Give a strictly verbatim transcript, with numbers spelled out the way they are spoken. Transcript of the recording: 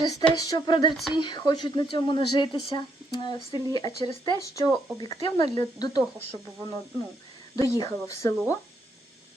Через те, що продавці хочуть на цьому нажитися е, в селі, а через те, що об'єктивно для до того, щоб воно, ну, доїхало в село.